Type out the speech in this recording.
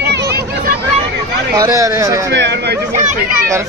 अरे अरे अरे यार भाई।